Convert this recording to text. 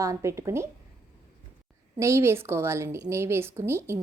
Pan పెట్టుకుని నెయ్యి వేసుకోవాలండి. నెయ్యి వేసుకుని.